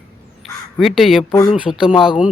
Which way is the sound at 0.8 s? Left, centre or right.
Centre.